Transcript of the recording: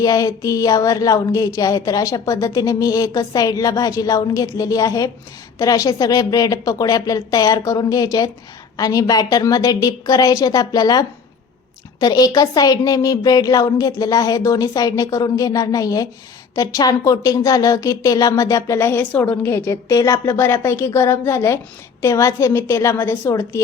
आहे ती यावर लावून घ्यायची आहे. तर अशा पद्धतीने मी एकच साईडला भाजी लावून घेतलेली आहे. तर असे सगळे ब्रेड पकोडे आपल्याला तयार करून घ्यायचे आहेत आणि बॅटरमध्ये डीप करायचे आहेत आपल्याला. तर एकाच साईडने मी ब्रेड लावून घेतलेला आहे, दोन्ही साईडने करून घेणार नाही आहे. तर छान कोटिंग झालं की तेलामध्ये आपल्याला हे सोडून घ्यायचे. तेल आपलं बऱ्यापैकी गरम झालं आहे तेव्हाच हे मी तेलामध्ये सोडते.